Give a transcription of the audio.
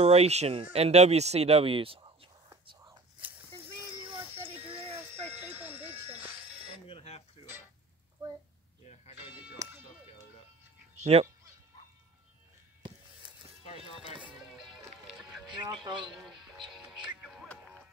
And WCW's. Since me and you are Eddie Guerrero spray poop on Big Show. I'm gonna have to. Quit. Yeah, I gotta get your all stuff gathered up. Yep. Sorry, throw it back. Yeah, I thought.